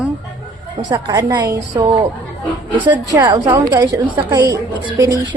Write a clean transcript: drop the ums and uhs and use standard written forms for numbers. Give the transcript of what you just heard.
Usa ka anay. So lisod siya unsaon kay unsa kay explanation.